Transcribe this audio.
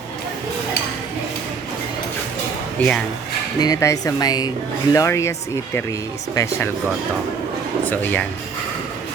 Ayan. Hindi na tayo sa may Gloria's Eatery Special Goto. So, ayan.